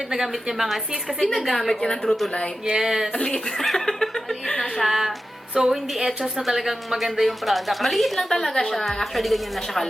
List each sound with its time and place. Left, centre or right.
0.1 s a woman's voice: centre
1.5 s speech: centre
1.8 s a woman's voice: left
2.6 s a woman's voice: centre
3.6 s speech: centre
4.8 s a woman's voice: centre
5.5 s a woman's voice: centre
6.4 s a woman's voice: centre
8.4 s a woman's voice: centre